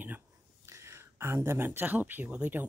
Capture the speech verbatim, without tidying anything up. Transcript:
You know, and they're meant to help you. Well, they don't.